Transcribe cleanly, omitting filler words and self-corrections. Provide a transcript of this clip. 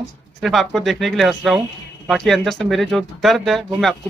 सिर्फ आपको देखने के लिए हंस रहा हूँ, बाकी अंदर से मेरे जो दर्द है वो मैं आपको।